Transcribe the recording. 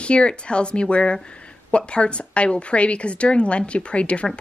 Here it tells me what parts I will pray, because during Lent you pray different